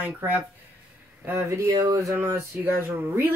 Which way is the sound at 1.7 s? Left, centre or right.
Right.